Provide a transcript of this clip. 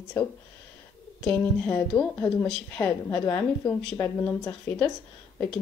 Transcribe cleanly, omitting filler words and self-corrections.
الثوب. كاينين هادو ماشي بحالهم، هادو عاملين فيهم شي بعض منهم تخفيضات، ولكن.